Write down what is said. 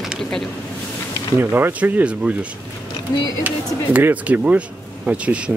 Приколю. Не, давай что есть будешь. Ну, это тебе... Грецкий будешь? Очищенный.